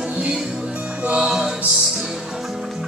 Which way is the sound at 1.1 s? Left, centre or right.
Centre.